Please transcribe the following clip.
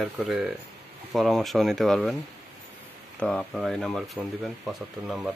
করে পরামর্শ নিতে পারবেন। তো আপনারা এই নাম্বার ফোন দিবেন, 75 নাম্বার।